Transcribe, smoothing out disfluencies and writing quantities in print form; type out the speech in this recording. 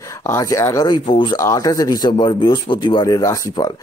আজ 11ই পৌষ 28শে ডিসেম্বর বৃহস্পতিবারের রাশিফল।